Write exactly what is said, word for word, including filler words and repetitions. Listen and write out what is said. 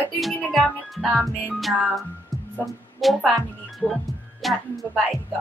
Ito yung ginagamit namin na sa buong family, buong lahat ng babae dito.